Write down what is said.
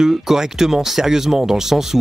Correctement, sérieusement, dans le sens où